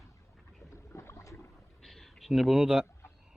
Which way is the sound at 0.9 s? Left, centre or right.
Left.